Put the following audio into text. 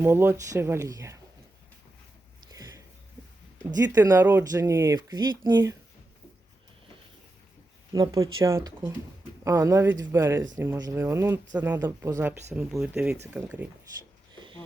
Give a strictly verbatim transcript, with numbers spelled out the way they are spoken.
Молодший вольєр. Діти народжені в квітні на початку. А, навіть в березні, можливо. Ну, це треба по записам буде дивитися конкретніше.